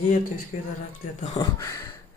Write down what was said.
ये तो इसको इधर रख देता हूँ।